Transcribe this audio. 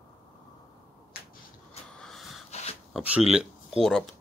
Обшили короб.